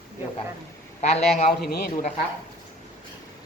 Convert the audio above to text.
เดียวกัน การแรงเงาทีนี้ดูนะครับ